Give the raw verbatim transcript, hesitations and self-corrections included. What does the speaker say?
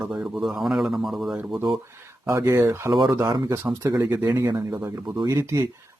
ಮಾಡೋದಾಗಿರ್ಬೋದು, ಹವನಗಳನ್ನು ಮಾಡುವುದಾಗಿರ್ಬೋದು, ಹಾಗೆ ಹಲವಾರು ಧಾರ್ಮಿಕ ಸಂಸ್ಥೆಗಳಿಗೆ ದೇಣಿಗೆಯನ್ನು ನೀಡೋದಾಗಿರ್ಬೋದು, ಈ ರೀತಿ.